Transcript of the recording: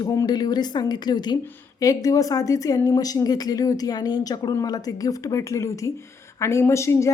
Home डिलिव्हरीच सांगितली होती. एक दिवस आधीच यांनी मशीन घेतलेली होती आणि यांच्याकडून मला ते गिफ्ट भेटलेली होती. आणि मशीन जी.